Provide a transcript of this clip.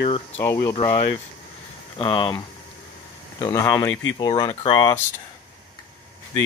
It's all-wheel drive. Don't know how many people run across the